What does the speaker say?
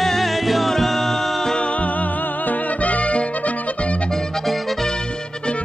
Llorar.